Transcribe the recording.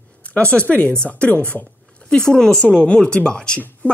La sua esperienza trionfò. Vi furono solo molti baci.